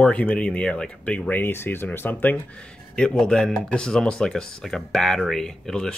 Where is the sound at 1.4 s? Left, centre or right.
Left.